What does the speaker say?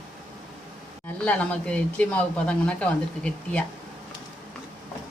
நல்லா நமக்கு இட்லி மாவு பதங்கனாக்கா வந்திருக்கு கெட்டியாக.